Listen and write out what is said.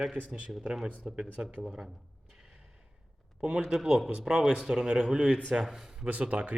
Якісніші, витримують 150 кг. По мультиблоку з правої сторони регулюється висота.